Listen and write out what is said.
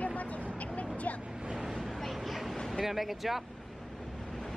I can make a jump. Right here. You're gonna make a jump?